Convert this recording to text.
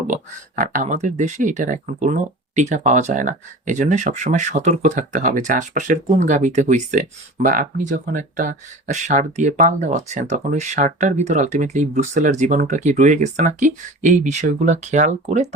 আর আমাদের দেশে এটার এখন কোনো টিকা পাওয়া যায় না। এই জন্য সবসময় সতর্ক থাকতে হবে যে আশপাশের কোন গাভীতে হইছে, বা আপনি যখন একটা সার দিয়ে পাল দেওয়াচ্ছেন তখন ওই সারটার ভিতর আলটিমেটলি ব্রুসেলার জীবাণুটা কি রয়ে গেছে নাকি, এই বিষয়গুলো খেয়াল করে।